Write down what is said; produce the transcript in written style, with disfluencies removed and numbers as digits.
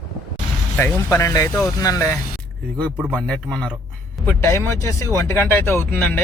Time 12 అయితే అవుతుందండి. ఇదిగో ఇప్పుడు బండి ఎట్టమన్నారు. ఇప్పుడు టైం వచ్చేసి 1 గంట అయితే అవుతుందండి.